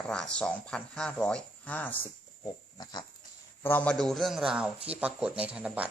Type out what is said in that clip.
ราช 2556 นะครับ เรามาดูเรื่องราวที่ปรากฏในธนบัตร